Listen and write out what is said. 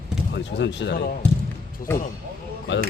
아니 저 사람 진짜 잘해. 저 사람. 맞아.